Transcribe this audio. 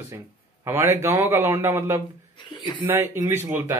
सिंह। हमारे गांव का लौंडा मतलब इतना इंग्लिश बोलता है।